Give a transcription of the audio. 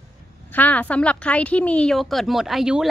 ค่ะสำหรับใครที่มีโยเกิร์ตหมดอายุ